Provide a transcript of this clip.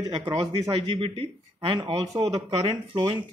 Across this IGBT, and also the current flowing